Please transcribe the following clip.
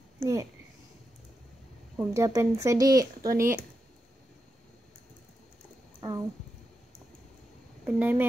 นี่ ผมจะเป็นเฟรดดี้ตัวนี้ เอา เป็น Nightmare.